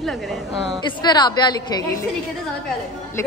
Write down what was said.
लग रहे हैं। हाँ। इस पे राबिया लिखेगी। लिखे तो ज्यादा प्यारा लगेगा।